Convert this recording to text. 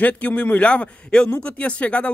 Gente que me humilhava, eu nunca tinha chegado a